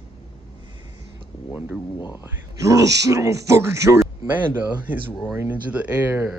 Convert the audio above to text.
I wonder why. You're the shit, I'm gonna fucking kill you. Amanda is roaring into the air.